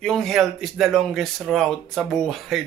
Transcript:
Yung health is the longest route sa buhay.